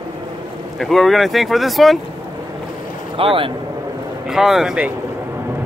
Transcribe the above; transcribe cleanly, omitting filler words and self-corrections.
And who are we gonna thank for this one? Colin. Colin. Swimbait.